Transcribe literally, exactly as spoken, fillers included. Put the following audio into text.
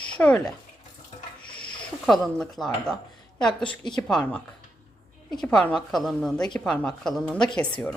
Şöyle şu kalınlıklarda yaklaşık iki parmak, iki parmak kalınlığında, iki parmak kalınlığında kesiyorum.